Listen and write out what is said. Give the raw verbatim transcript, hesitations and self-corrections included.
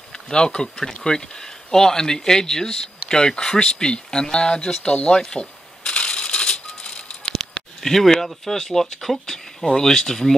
They'll cook pretty quick. Oh, and the edges go crispy and they are just delightful. Here we are, the first lot's cooked, or at least from